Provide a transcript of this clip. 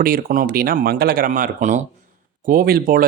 எப்படி இருக்கணும் அப்படின்னா மங்களகரமாக இருக்கணும், கோவில் போல்.